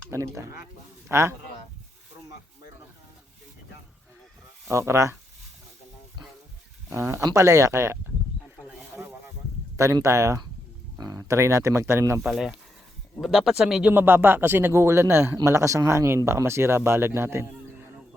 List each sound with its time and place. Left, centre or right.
0.1 s speech: right
4.7 s speech: right
6.9 s speech: right
7.3 s speech: right
9.7 s speech: right
12.2 s speech: centre
13.9 s speech: right
15.4 s speech: right